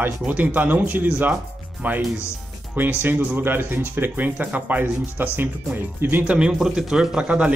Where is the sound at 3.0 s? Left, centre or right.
Right.